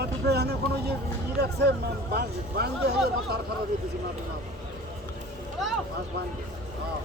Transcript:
এখানে কোনো ইয়ে রাখছে, বাঁশ বাঁধতে তার খারাপ হয়ে দিয়েছে মাটি বাঁশ বাঁধতে। হ্যাঁ।